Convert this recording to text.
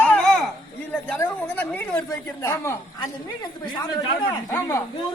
இதுல தினமும் உங்க மீன் வறுத்து வைக்கிறேன். அந்த மீன் எடுத்து போய் சாப்பிட. ஆமா.